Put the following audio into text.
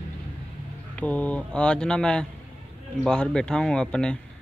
तो आज ना मैं बाहर बैठा हूँ अपने।